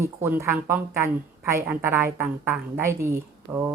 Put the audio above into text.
มีคุณทางป้องกันภัยอันตรายต่างๆ ได้ดี โอ้